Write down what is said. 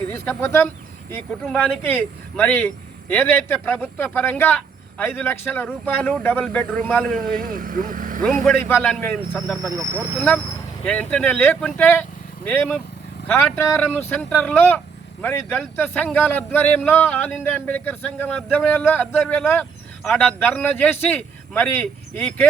తీసుకుపోతాం. ఈ కుటుంబానికి మరి ఏదైతే ప్రభుత్వ పరంగా 5 లక్షల రూపాయలు double bed room కూడా ఇవ్వాలని మేము సందర్భంగా కోరుతున్నాం. వెంటనే లేకుంటే మేము కాటారం సెంటర్లో మరి దళిత సంఘాల ఆధ్వర్యంలో, ఆల్ ఇండియా అంబేద్కర్ సంఘం ఆధ్వర్యంలో ఆడ ధర్నా చేసి మరి ఈ